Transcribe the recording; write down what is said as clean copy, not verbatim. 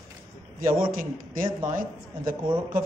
They are working day and night in the COVID.